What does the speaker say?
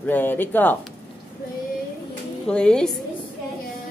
Ready, go. Please.